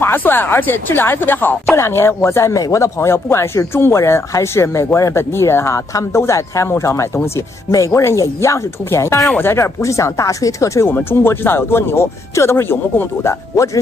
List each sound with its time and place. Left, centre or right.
0.0 s speech: left
9.8 s speech: left
10.9 s speech: left